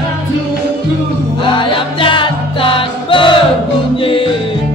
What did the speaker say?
Ayam jantan berbunyi.